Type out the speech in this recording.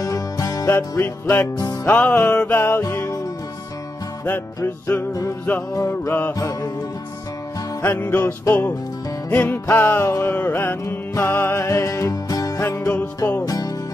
That reflects our values, that preserves our rights, and goes forth in power and might, and goes forth.